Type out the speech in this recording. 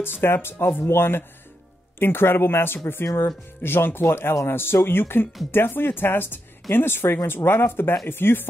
Footsteps of one incredible master perfumer, Jean-Claude Ellena. So you can definitely attest in this fragrance right off the bat, if you